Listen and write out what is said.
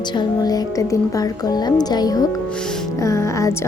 ঝলমলে একটা দিন পার করলাম। যাই হোক, আজ।